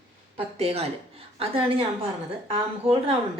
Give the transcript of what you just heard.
10.25. അതാണ് ഞാൻ പറഞ്ഞത്. Arm hole round.